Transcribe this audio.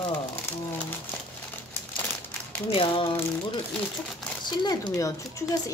두면 물을 실내 두면 축축해서.